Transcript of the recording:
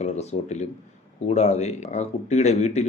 റിസോർട്ടിലും കൂടാതെ ആ കുട്ടിയുടെ വീട്ടിലും.